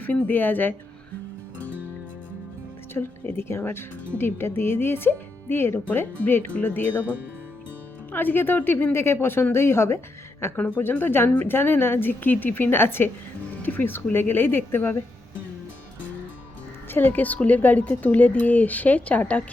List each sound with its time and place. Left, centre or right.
0.0 s speech: left
2.9 s speech: left
8.1 s speech: left
16.9 s speech: left